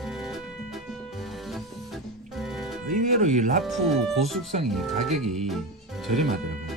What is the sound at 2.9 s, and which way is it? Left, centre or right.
Speech, right.